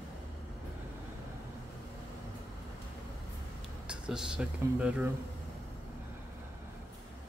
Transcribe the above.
To the second bedroom.